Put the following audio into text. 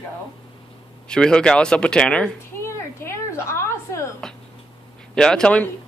Should we hook Alice up with Tanner? Tanner. Tanner's awesome. Yeah, tell me.